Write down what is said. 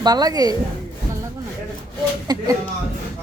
ভাল লাগে? ভালো লাগবো না।